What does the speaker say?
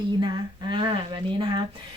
นะแบบนี้นะคะ